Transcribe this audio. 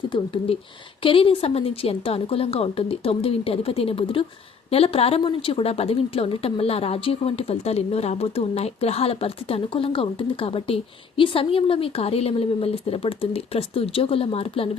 ఉంటుంది. కెరీర్కి సంబంధించి ఎంతో అనుకూలంగా ఉంటుంది. 9వ ఇంటి అధిపతి అయిన బుధుడు నెల ప్రారంభం నుంచి కూడా పదవింట్లో ఉండటం వల్ల రాజయోగం వంటి ఫలితాలు ఎన్నో రాబోతూ ఉన్నాయి. గ్రహాల పరిస్థితి అనుకూలంగా ఉంటుంది కాబట్టి ఈ సమయంలో మీ కార్యాలయంలో మిమ్మల్ని స్థిరపడుతుంది. ప్రస్తుత ఉద్యోగుల మార్పులు.